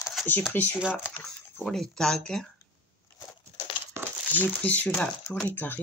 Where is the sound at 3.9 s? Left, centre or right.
Right.